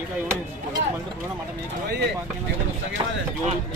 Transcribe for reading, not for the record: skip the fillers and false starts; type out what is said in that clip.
ඒකයි ඕනේ. ලොකු මල්ට පුළුවන් මට මේක.